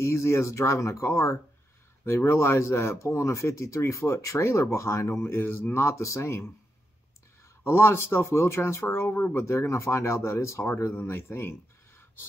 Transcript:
Easy as driving a car, they realize that pulling a 53-foot trailer behind them is not the same. A lot of stuff will transfer over, but they're going to find out that it's harder than they think.